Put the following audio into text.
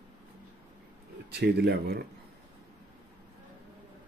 छेदल्यावर.